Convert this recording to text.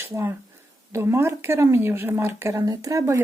Йшла до маркера, мені вже маркера не треба.